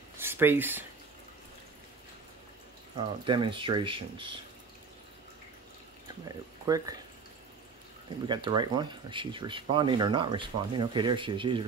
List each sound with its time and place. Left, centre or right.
0.2 s speech: centre
3.3 s speech: centre
6.2 s speech: centre
8.3 s speech: centre